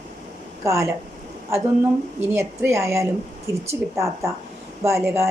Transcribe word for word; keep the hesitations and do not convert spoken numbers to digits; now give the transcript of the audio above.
കാലം. അതൊന്നും ഇനി എത്രയായാലും തിരിച്ചു കിട്ടാത്ത ബാല്യകാലം.